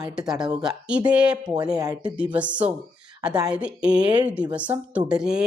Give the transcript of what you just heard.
ആയിട്ട് തടവുക. ഇതേപോലെയായിട്ട് ദിവസവും, അതായത് 7 ദിവസം തുടരെ.